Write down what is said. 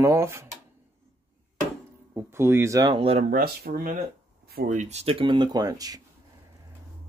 Off. We'll pull these out and let them rest for a minute before we stick them in the quench.